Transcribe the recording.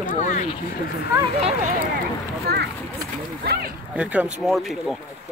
Here comes more people.